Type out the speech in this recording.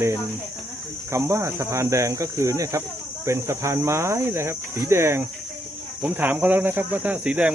น คำว่าสะพานแดงก็คือเนี่ยครับเป็นสะพานไม้นะครับ สีแดง ผมถามเขาแล้วนะครับ ว่าถ้าสีแดง